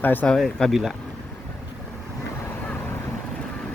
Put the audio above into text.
Tayo sa kabila.